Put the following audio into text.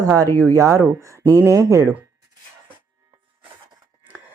ಯಾರು? ನೀನೇ ಹೇಳು.